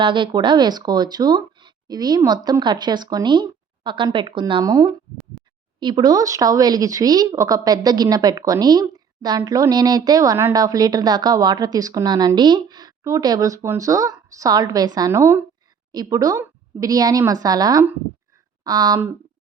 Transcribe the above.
అలాగే కూడా వేసుకోవచ్చు. ఇవి మొత్తం కట్ చేసుకొని పక్కన పెట్టుకుందాము. ఇప్పుడు స్టవ్ వెలిగించి ఒక పెద్ద గిన్నె పెట్టుకొని దాంట్లో నేనైతే 1.5 లీటర్ దాకా వాటర్ తీసుకున్నానండి. 2 టేబుల్ స్పూన్స్ సాల్ట్ వేసాను. ఇప్పుడు బిర్యానీ మసాలా.